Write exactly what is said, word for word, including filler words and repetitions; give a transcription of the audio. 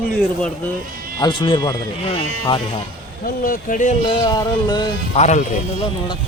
ಸುಳಿ ಇರಬಾರ್ದು. ಅಲ್ಲಿ ಸುಳಿ ಇರಬಾರ್ದು ರೀ. ಹಾಂ. ಹಾಂ ರೀ, ಹಾಂ ರೀ. ಹಲ್ಲು ಕಡಿಯಲ್ಲ, ಆರಲ್ಲ. ಆರಲ್ ರೀ. ಅಲ್ಲೆಲ್ಲ ನೋಡಕ್.